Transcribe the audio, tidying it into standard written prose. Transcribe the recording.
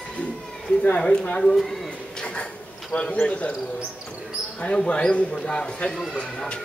સીધા વચમાં આડું આવતું નથી. અહીંયા ઉભા, અહીંયા ઉભા, સાઈડમાં ઉભા.